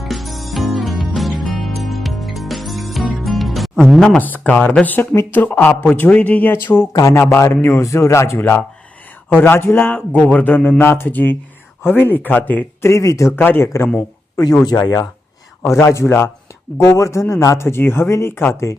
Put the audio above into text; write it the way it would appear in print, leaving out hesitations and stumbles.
નમસ્કાર દર્શક મિત્રો, આપ જોઈ રહ્યા છો કાનાબાર ન્યૂઝ રાજુલા. રાજુલા ગોવર્ધનનાથજી હવેલી ખાતે ત્રિવિધ કાર્યક્રમો યોજાયા. રાજુલા ગોવર્ધનનાથજી હવેલી ખાતે.